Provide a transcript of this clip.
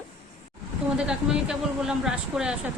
তোমাদের কাকিমাকে কেবল বললাম ব্রাশ করে আসা।